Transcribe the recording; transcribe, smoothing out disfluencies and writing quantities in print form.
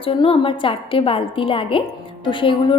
জন্য আমার 4টে বালতি লাগে, তো সেগুলোর।